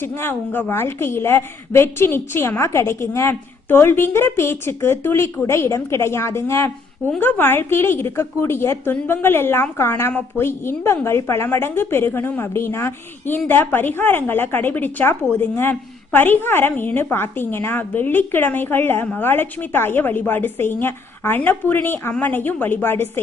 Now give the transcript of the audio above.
உங்க வாழ்க்கையில வெற்றி நிச்சயமா கிடைக்குங்க. தோல்விங்கிற பேச்சுக்கு துளி கூட இடம் கிடையாதுங்க. உங்க வாழ்க்கையில இருக்கக்கூடிய துன்பங்கள் எல்லாம் காணாம போய் இன்பங்கள் பல மடங்கு பெருகணும் அப்படின்னா இந்த பரிகாரங்களை கடைபிடிச்சா போதுங்க. பரிகாரம் என்னன்னு பார்த்தீங்கன்னா, வெள்ளிக்கிழமைகள்ல மகாலட்சுமி தாயை வழிபாடு செய்யுங்க. அன்னபூரணி அம்மனையும் வழிபாடு.